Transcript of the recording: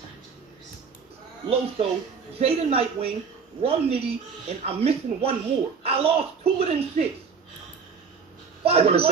Loso, Jada Nightwing, Rum Nitty, and I'm missing one more. I lost two of them shits. I want to.